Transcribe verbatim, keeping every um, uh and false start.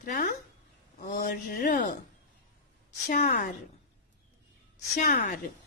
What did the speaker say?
और र, चार, चार।